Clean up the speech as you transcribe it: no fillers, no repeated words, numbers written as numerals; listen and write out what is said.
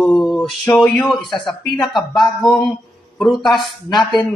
Show you isa sa pinakabagong prutas natin.